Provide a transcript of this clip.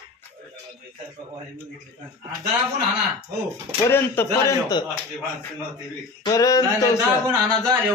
दाबून आणा. हो. पर्यंत पर्यंत पर्यंत. दाबून आणा झाले.